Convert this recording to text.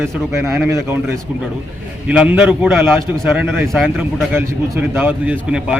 వేస్తాడు, ఒక ఆయన ఆయన మీద కౌంటర్ వేసుకుంటాడు. వీళ్ళందరూ కూడా లాస్ట్కు సరెండర్ అయ్యి సాయంత్రం పూట కలిసి కూర్చొని దావతులు చేసుకునే.